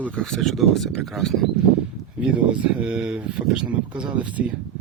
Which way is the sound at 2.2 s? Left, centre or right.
Centre.